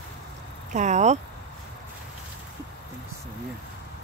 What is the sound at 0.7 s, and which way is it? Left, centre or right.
Speech, right.